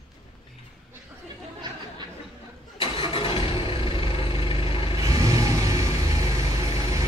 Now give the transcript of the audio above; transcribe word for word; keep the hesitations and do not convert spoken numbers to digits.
(no speech)